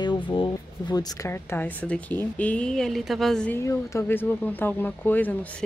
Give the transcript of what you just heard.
Eu vou descartar essa daqui. E ali tá vazio, talvez eu vou plantar alguma coisa, não sei.